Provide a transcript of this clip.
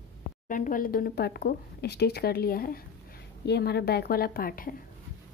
Front वाले दोनों part को स्टिच कर लिया है। ये हमारा बैक वाला पार्ट है।